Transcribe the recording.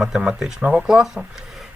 Математичного класу.